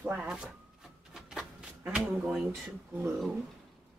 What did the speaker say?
Flap, I am going to glue.